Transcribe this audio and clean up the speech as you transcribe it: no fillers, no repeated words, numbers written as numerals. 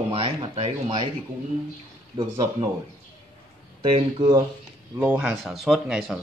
Máy, mặt đáy của máy thì cũng được dập nổi tên cưa, lô hàng sản xuất, ngày sản.